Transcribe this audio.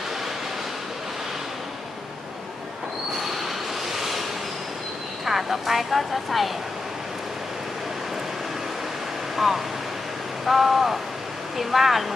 ค่ะ ต่อไปก็จะใส่ อ๋อ ก็ พิมพ์ว่า